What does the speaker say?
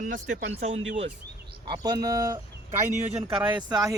50 ते 55 दिवस आपण काय नियोजन करायचं आहे.